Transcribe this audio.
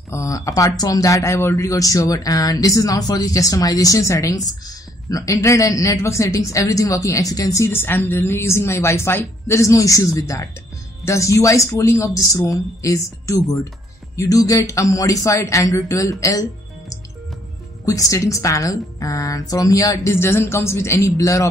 Apart from that, I've already got Sherbet, and this is now for the customization settings. Internet and network settings, everything working. If you can see this, I'm really using my Wi-Fi. There is no issues with that. The UI scrolling of this ROM is too good. You do get a modified Android 12L quick settings panel, and from here this doesn't comes with any blur.